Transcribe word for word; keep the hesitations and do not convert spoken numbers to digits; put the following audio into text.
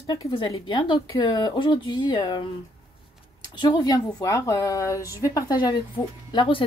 J'espère que vous allez bien. Donc euh, aujourd'hui, euh, je reviens vous voir. Euh, je vais partager avec vous la recette.